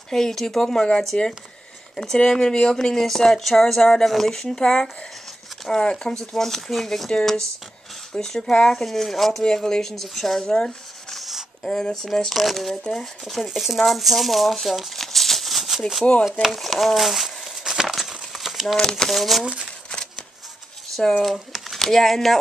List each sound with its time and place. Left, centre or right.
0.1 s a woman's voice: centre
8.1 s a woman's voice: centre
9.4 s a woman's voice: centre
11.9 s speech: centre
13.5 s speech: centre
15.0 s a sound: centre
16.0 s a woman's voice: centre
16.5 s crumpling: centre
18.8 s a woman's voice: centre
19.0 s speech: centre
19.5 s shuffling cards: left
21.2 s speech: centre